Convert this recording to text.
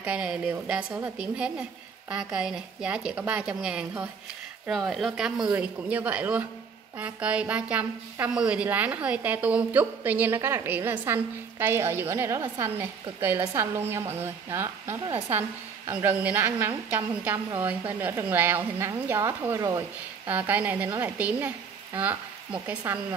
Cây này đều đa số là tím hết này. Ba cây này giá chỉ có 300.000 thôi. Rồi lô K10 cũng như vậy luôn. 3 cây 300. K10 thì lá nó hơi te tua một chút, tuy nhiên nó có đặc điểm là xanh. Cây ở giữa này rất là xanh này, cực kỳ là xanh luôn nha mọi người. Đó, nó rất là xanh. Còn rừng thì nó ăn nắng 100% rồi, bên nữa rừng Lào thì nắng gió thôi rồi. Cây này thì nó lại tím nè. Đó, một cây xanh.